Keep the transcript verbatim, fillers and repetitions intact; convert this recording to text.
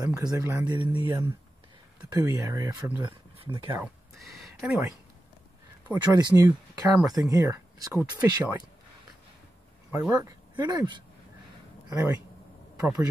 Them because they've landed in the um, the pooey area from the from the cattle. Anyway, I thought I'd try this new camera thing here. It's called fisheye. Might work, who knows? Anyway, proper.